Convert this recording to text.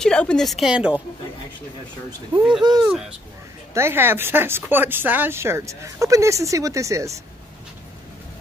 You to open this candle. They actually have shirts that fit a Sasquatch. They have Sasquatch size shirts. Open this and see what this is.